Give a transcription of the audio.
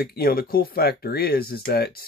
You know, the cool factor is that